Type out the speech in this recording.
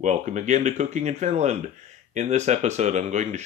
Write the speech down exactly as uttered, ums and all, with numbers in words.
Welcome again to Cooking in Finland. In this episode, I'm going to